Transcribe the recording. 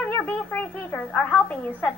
Of your B3 teachers are helping you set